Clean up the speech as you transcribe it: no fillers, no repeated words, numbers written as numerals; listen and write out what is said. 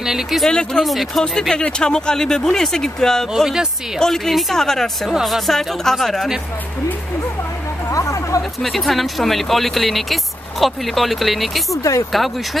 ელექტრონული ფოსტით ეგრე ჩამოყალიბებული, ესე იგი პოლიკლინიკა აღარ არსებობს. საერთოდ აღარ არის. 11 თანამშრომელი პოლიკლინიკის, ყოფილი პოლიკლინიკის გაგვიშვეს.